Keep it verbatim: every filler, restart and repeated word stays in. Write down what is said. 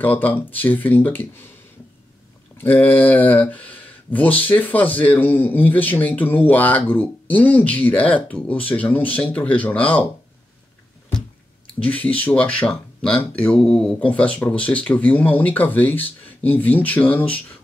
Que ela está se referindo aqui. É, você fazer um investimento no agro indireto, ou seja, num centro regional, difícil achar, né? Eu confesso para vocês que eu vi uma única vez em vinte anos.